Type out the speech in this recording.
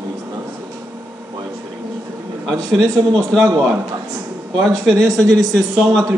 Instância? Qual é a diferença? A diferença eu vou mostrar agora. Qual a diferença de ele ser só um atributo?